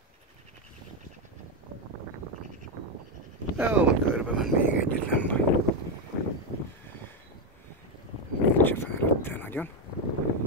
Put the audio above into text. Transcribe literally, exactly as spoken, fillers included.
Jó, körbe ment még egyet, nem baj. Még se fáradt el nagyon.